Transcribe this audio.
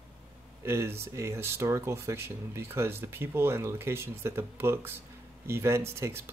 Is a historical fiction because the people and the locations that the book's events takes